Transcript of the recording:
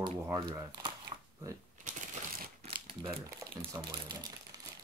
Portable hard drive, but better in some way, I think.